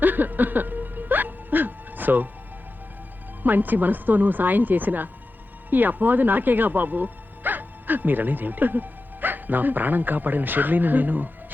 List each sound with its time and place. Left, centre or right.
0.0 s music: right
3.4 s speech: right